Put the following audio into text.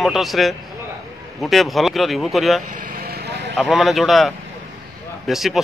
ମୋଟର୍ସରେ ଗୋଟିଏ ଭଲ ରିଭ୍ୟୁ କରିବା। ଆପଣମାନେ ଯେଉଁଟା ବେଶୀ।